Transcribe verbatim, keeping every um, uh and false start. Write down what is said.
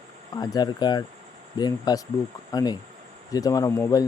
આધાર card, bank passbook અને જે તમારો મોબાઈલ.